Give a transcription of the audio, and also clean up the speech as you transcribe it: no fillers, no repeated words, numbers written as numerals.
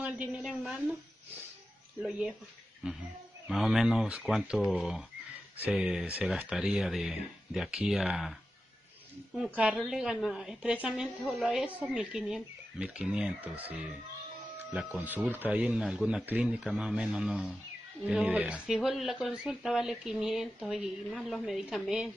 El dinero en mano, lo llevo. Más o menos cuánto se gastaría de aquí a... Un carro le gana expresamente solo a eso, 1500. 1500, y la consulta ahí en alguna clínica más o menos no tiene idea. Si solo la consulta vale 500 y más los medicamentos.